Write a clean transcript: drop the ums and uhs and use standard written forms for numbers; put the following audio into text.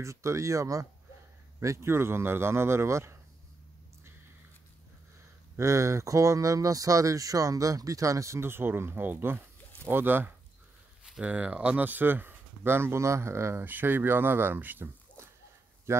Vücutları iyi ama bekliyoruz onları da. Anaları var. Kovanlarımdan sadece şu anda bir tanesinde sorun oldu. O da anası, ben buna bir ana vermiştim.